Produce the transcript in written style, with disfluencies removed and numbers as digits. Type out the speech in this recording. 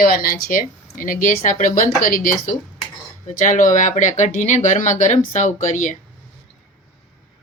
લેવાના છે અને ગેસ આપણે બંધ કરી દેશું. તો ચાલો, હવે આપણે આ કઢીને ગરમા ગરમ સર્વ કરીએ.